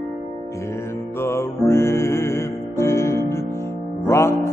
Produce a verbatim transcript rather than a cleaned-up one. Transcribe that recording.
In the rifted rock.